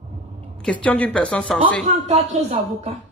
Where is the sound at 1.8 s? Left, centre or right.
Right.